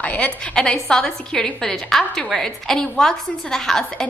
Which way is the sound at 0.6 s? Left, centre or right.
Centre.